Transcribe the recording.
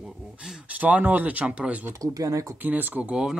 Stvarno odličan proizvod, kupio neko kinesko govno.